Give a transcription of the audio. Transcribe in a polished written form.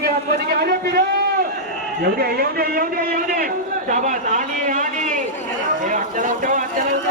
आतमध्ये घे. अरे पिरो, येऊ दे, येऊ दे, येऊ दे, येऊ दे. शाबास. आणि आणि हे आत्याला उठव, आत्याला उठव.